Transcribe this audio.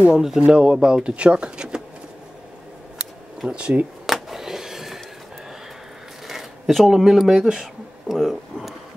Wanted to know about the chuck. Let's see. It's all in millimeters.